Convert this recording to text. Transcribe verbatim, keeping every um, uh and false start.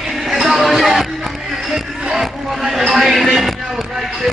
It's all I mean, I think I'm in.